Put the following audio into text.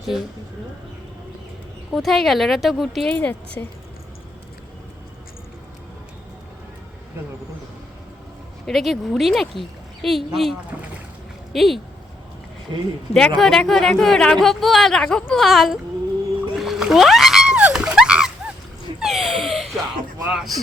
কি কোথায় গেল? এরা তো গুটিয়েই যাচ্ছে। এটা কি ঘুড়ি নাকি? এই এই এই দেখো দেখো দেখো, রাঘব বোয়াল, রাঘব বোয়াল।